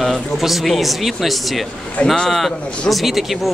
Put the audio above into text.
По своїй звітності на звіт, який був.